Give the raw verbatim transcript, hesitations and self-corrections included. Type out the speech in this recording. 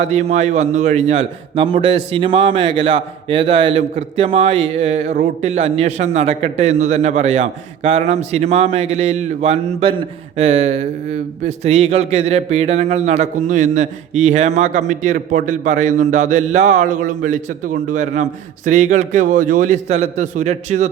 പരാതിയുമായി വന്നു കഴിഞ്ഞാൽ നമ്മുടെ സിനിമാ മേഖല ഏതായാലും കൃത്യമായി റൂട്ടിൽ അന്വേഷണം നടക്കട്ടെ എന്ന് തന്നെ പറയാം. കാരണം സിനിമാ മേഖലയിൽ വൻപൻ സ്ത്രീകൾക്കെതിരെ പീഡനങ്ങൾ നടക്കുന്നു എന്ന് ഈ ഹേമ കമ്മിറ്റി റിപ്പോർട്ടിൽ പറയുന്നുണ്ട്. അതെല്ലാ ആളുകളും വെളിച്ചത്ത് കൊണ്ടുവരണം. സ്ത്രീകൾക്ക് ജോലി സ്ഥലത്ത് സുരക്ഷിത.